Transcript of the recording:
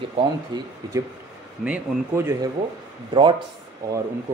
कौम थी इजिप्ट में, उनको जो है वो ड्रॉट्स और उनको।